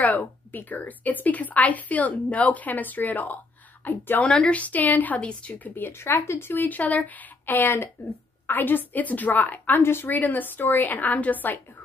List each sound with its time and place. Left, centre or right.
0.0 s a woman's voice: left
4.3 s a woman's voice: centre
5.8 s speech: left
10.1 s a woman's voice: left